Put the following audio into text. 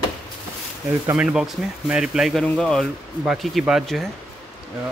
Comment box में, मैं reply करूँगा। और बाकी की बात जो है।